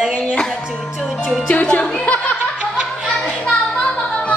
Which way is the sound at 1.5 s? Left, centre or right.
Left.